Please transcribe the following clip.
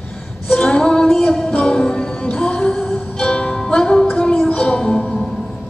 Throw me a bone and I'll welcome you home.